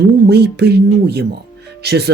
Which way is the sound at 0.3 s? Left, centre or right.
Right.